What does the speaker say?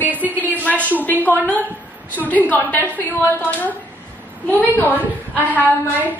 Basically, it's my shooting corner, shooting content for you all corner. Moving on, I have my